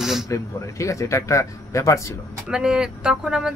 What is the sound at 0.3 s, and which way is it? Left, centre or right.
Speech, left.